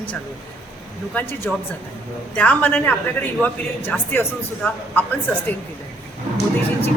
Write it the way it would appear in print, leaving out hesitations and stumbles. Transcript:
चालू आहे, लोकांचे जॉब जात आहे. त्या मानाने आपल्याकडे युवा पिढी जास्ती असून सुद्धा आपण सस्टेन केलं आहे. मोदीजींची.